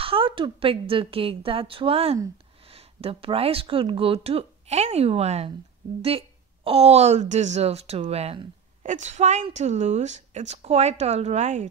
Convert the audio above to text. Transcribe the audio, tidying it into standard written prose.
How to pick the cake that's won? The prize could go to anyone. They all deserve to win. It's fine to lose, it's quite all right.